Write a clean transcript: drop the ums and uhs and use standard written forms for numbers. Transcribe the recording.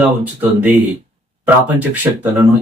ఉంచుతుంది. ప్రాపంచిక శక్తులను.